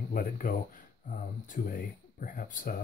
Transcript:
Let it go to a perhaps